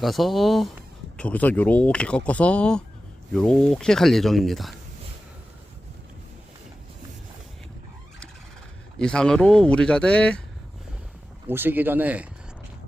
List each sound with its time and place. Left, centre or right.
0.0 s speech: centre
9.0 s speech: centre
11.4 s speech: centre